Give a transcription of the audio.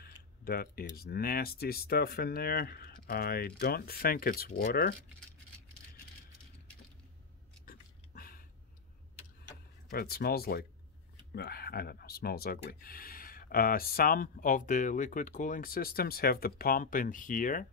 That is nasty stuff in there. I don't think it's water, but it smells like, I don't know, smells ugly. Some of the liquid cooling systems have the pump in here.